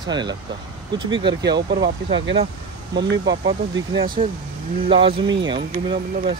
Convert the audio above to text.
अच्छा नहीं लगता। कुछ भी करके आओ पर वापस आके ना मम्मी पापा तो दिखने ऐसे लाजमी है, उनके बिना मतलब ऐसा।